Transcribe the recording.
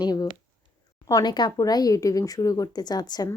নিব। অনেক আপুরাই ইউটিউবিং শুরু করতে চাচ্ছেন।